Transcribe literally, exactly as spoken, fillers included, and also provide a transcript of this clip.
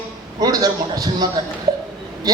வீடு தர மாட்டான் சினிமாக்காரன்.